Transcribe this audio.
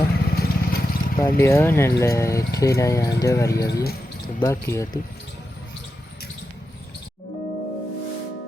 પાડી આવે ને એટલે ખીર અહીંયા જવારી આવીએ, તો બાકી હતું.